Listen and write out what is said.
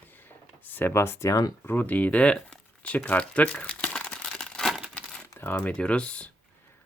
Sebastian Rudy'yi de çıkarttık. Devam ediyoruz.